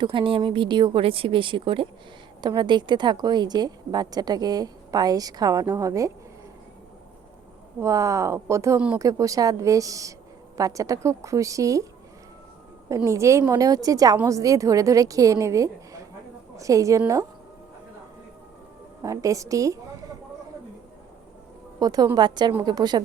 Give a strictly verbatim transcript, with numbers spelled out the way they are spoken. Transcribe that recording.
একটুখানি আমি ভিডিও করেছি বেশি করে, তোমরা দেখতে থাকো। এই যে বাচ্চাটাকে পায়েস খাওয়ানো হবে। ওয়াও, প্রথম মুখে প্রসাদ, বেশ বাচ্চাটা খুব খুশি, নিজেই মনে হচ্ছে চামচ দিয়ে ধরে ধরে খেয়ে নেবে, সেই জন্য টেস্টি। প্রথম বাচ্চার মুখে প্রসাদ।